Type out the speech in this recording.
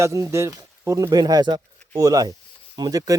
अजून पूर्ण भेंड आहे असा ओला आहे, म्हणजे.